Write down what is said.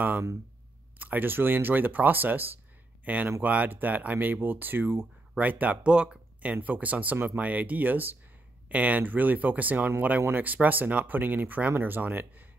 I just really enjoy the process, and I'm glad that I'm able to write that book and focus on some of my ideas and really focusing on what I want to express and not putting any parameters on it.